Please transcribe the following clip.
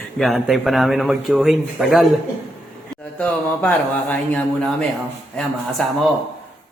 Gaantay pa namin na magtsuhin. Tagal. Ito mga paro, kakain nga muna kami. Oh. Ayan, mga kasama ko.